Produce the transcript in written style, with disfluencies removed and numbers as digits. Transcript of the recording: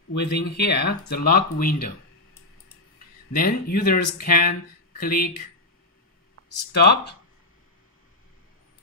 Within here, the log window. Then users can click stop.